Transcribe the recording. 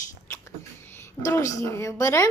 Друзі, беремо.